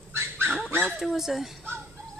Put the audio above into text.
I don't know if there was a.